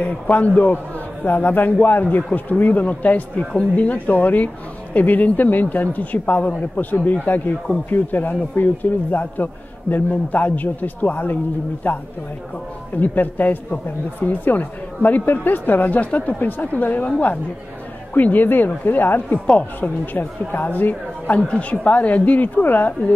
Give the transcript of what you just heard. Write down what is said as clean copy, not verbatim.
Quando l'avanguardia costruivano testi combinatori, evidentemente anticipavano le possibilità che i computer hanno poi utilizzato del montaggio testuale illimitato, ecco, l'ipertesto per definizione, ma l'ipertesto era già stato pensato dalle avanguardie. Quindi è vero che le arti possono in certi casi anticipare addirittura